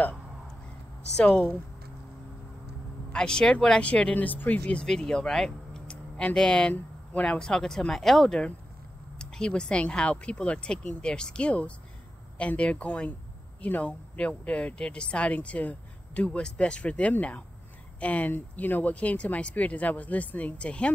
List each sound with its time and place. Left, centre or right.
1.2 s speech: centre
3.1 s speech: centre
4.8 s speech: centre; by 15.7 s left
16.3 s speech: centre